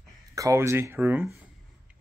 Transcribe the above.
Cozy room.